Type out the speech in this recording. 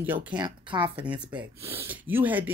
Your confidence back. You had